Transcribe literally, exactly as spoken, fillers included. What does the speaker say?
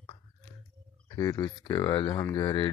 फिर उसके बाद हम जो है।